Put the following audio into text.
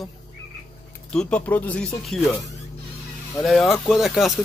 Tudo pra produzir isso aqui, ó. Olha aí, ó a cor da casca.